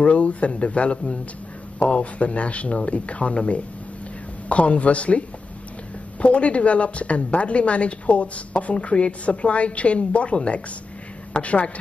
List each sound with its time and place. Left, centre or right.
0.0 s a woman's voice: left
6.2 s a woman's voice: left